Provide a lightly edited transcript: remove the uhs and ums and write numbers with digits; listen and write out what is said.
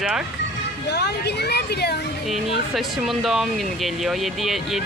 Doğum günüme bile ön Nisaşımın doğum günü geliyor. 7.